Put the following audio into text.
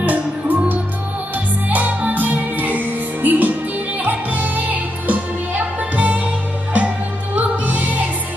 होठों से मगर गिनती रहते तुम्हें अपने।